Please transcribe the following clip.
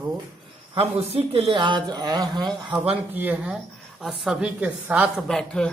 हम उसी के लिए आज आए हैं, हवन किए हैं और सभी के साथ बैठे।